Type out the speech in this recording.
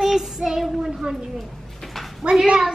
Please say 100. 1,000.